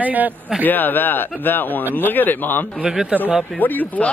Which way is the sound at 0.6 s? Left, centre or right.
Left.